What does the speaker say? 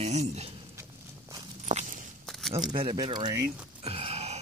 And well, we've had a bit of rain.